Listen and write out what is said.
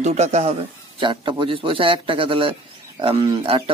2 টাকা হবে। 4টা 25 পয়সা 1 টাকা, তাহলে 8টা।